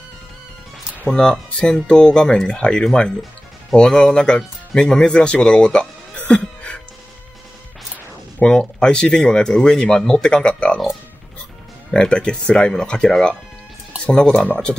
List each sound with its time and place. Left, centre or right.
1.0 s speech: centre
8.4 s speech: centre
11.9 s speech: centre